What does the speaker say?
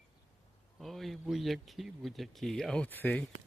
Ой, будь-які, будь-які. А оцей?